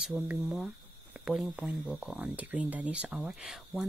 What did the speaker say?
Will be more, boiling point will go on decreasing. That is our 1.